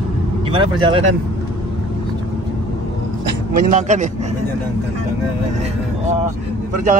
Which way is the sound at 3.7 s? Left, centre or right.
Centre.